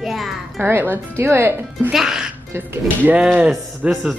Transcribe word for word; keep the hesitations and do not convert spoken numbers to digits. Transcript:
Yeah. All right, let's do it. Just kidding. Yes, this is